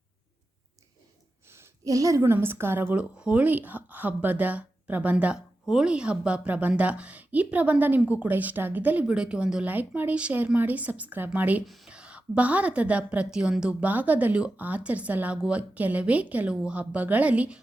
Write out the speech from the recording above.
ಎಲ್ಲರಿಗೂ ನಮಸ್ಕಾರಗಳು. ಹೋಳಿ ಹಬ್ಬದ ಪ್ರಬಂಧ, ಹೋಳಿ ಹಬ್ಬ ಪ್ರಬಂಧ. ಈ ಪ್ರಬಂಧ ನಿಮಗೂ ಕೂಡ ಇಷ್ಟ ಆಗಿದ್ದಲ್ಲಿ ವಿಡಿಯೋಕ್ಕೆ ಒಂದು ಲೈಕ್ ಮಾಡಿ, ಶೇರ್ ಮಾಡಿ, ಸಬ್ಸ್ಕ್ರೈಬ್ ಮಾಡಿ. ಭಾರತದ ಪ್ರತಿಯೊಂದು ಭಾಗದಲ್ಲೂ ಆಚರಿಸಲಾಗುವ ಕೆಲವೇ ಕೆಲವು ಹಬ್ಬಗಳಲ್ಲಿ.